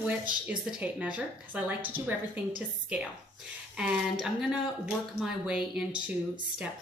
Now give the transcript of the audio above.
Which is the tape measure, because I like to do everything to scale. And I'm gonna work my way into step